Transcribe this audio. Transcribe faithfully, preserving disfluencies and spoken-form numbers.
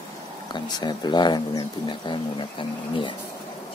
Akan saya belah dan kemudian pindahkan menggunakan ini ya.